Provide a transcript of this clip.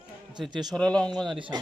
Je Sorola Anganwadi.